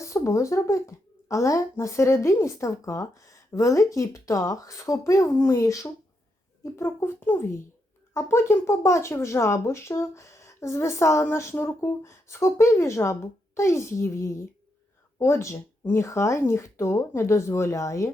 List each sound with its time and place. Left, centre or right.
0.0 s speech: left